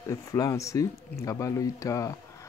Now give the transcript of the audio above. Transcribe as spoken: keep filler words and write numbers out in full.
e France nga baluyita.